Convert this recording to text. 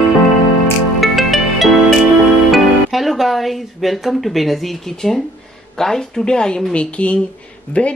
Hello guys, welcome to Benazir Kitchen. Guys, today I am making very